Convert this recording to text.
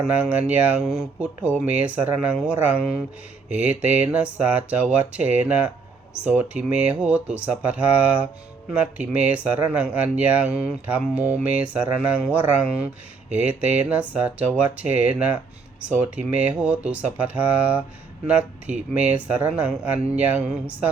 Saraṇaṃ aññaṃ, buddho me saraṇaṃ varaṃ, etena saccavajjena sotthi me hotu sabbadā. Natthi me saraṇaṃ aññaṃ, dhammo me saraṇaṃ varaṃ, etena saccavajjena sotthi me hotu sabbadā. Natthi me saraṇaṃ aññaṃ,